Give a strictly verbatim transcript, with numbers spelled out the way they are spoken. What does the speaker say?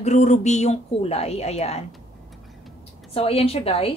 Nagruruby yung kulay. Ayan. So, ayan siya guys.